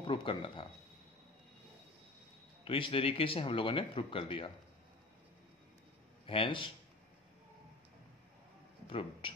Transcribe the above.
Prove करना था। तो इस तरीके से हम लोगों ने प्रूव कर दिया, हेंस प्रूव्ड।